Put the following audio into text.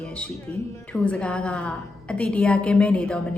ျက်ရှိသည်။ထိုစကားကအသိတရားကင်းမဲ့နေသောမ